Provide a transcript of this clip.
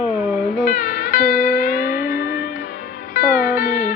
হে আমি।